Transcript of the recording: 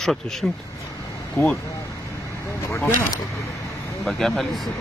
Šuotį išimt. Kur? Bake paliksi?